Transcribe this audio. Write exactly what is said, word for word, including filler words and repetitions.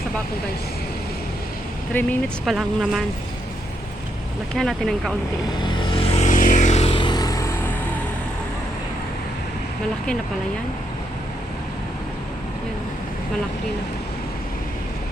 Sa bako guys. three minutes pa lang naman. Lakihan natin ng kaunti. Malaki na pala yan. Yan, malaki na.